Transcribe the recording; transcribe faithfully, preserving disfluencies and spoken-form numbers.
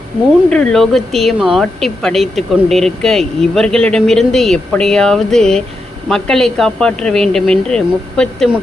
மூன்று லோகத்தையும் ஆட்டி படைத்து கொண்டிருக்க இவர்களிடமிருந்து எப்படியாவது மக்களை காப்பாற்ற வேண்டும் என்று முப்பத்து.